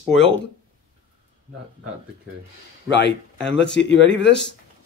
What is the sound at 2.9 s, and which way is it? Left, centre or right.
Speech, left.